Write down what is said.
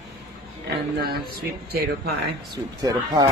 And the sweet potato pie. Sweet potato pie.